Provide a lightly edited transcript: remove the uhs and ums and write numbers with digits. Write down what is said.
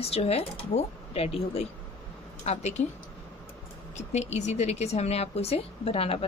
जो है वो रेडी हो गई। आप देखें कितने इजी तरीके से हमने आपको इसे बनाना।